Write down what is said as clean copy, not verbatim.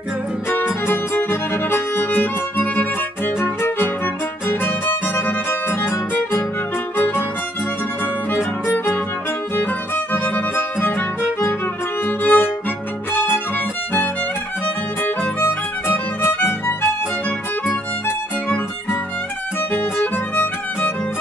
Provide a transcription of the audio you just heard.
(no speech)